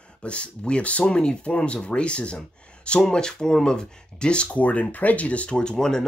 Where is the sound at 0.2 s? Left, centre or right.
Left.